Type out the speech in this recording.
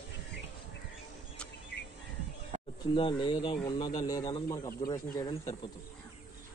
వచ్చిందా లేదా, ఉన్నదా లేదా అన్నది మనకు అబ్జర్వేషన్ చేయడానికి సరిపోతుంది.